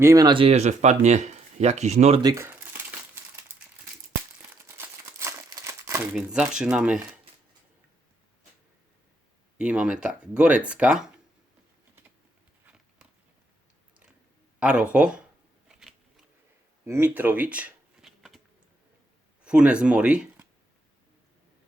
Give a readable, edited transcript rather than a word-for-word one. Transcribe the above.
Miejmy nadzieję, że wpadnie jakiś Nordyk. Tak więc zaczynamy. I mamy tak, Gorecka, Araujo, Mitrowicz, Funes Mori,